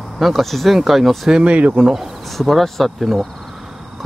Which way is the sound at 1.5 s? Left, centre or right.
Right.